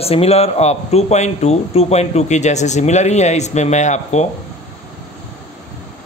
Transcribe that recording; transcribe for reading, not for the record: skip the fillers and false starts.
Similar of 2.2, 2.2 की जैसे similar ही है। इसमें मैं आपको।